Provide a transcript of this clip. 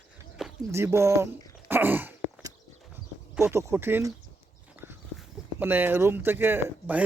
জীবন কত কঠিন, মানে রুম থেকে বাইরে।